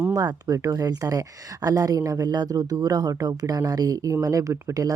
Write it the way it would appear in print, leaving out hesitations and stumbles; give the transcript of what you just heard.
ತುಂಬ ಹತ್ಬಿಟ್ಟು ಹೇಳ್ತಾರೆ, ಅಲ್ಲ ರೀ, ನಾವೆಲ್ಲಾದರೂ ದೂರ ಹೊರಟೋಗ್ಬಿಡೋಣ ರೀ, ಈ ಮನೆ ಬಿಟ್ಬಿಟ್ಟು.